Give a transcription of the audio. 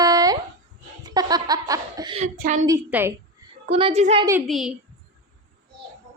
छान दिसतंय. कुणाची साडी आहे ती?